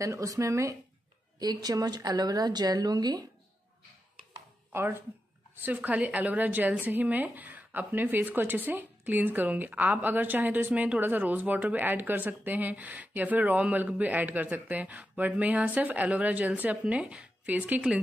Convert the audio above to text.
Then उसमें मैं 1 चम्मच aloe vera gel लूँगी और सिर्फ खाली aloe vera gel से ही मैं अपने फेस को अच्छे से क्लींस करूँगी। आप अगर चाहें तो इसमें थोड़ा सा रोज़ वाटर भी ऐड कर सकते हैं या फिर रॉ मिल्क भी ऐड कर सकते हैं, बट मैं यहाँ सिर्फ aloe vera gel से अपने फेस की क्लींस।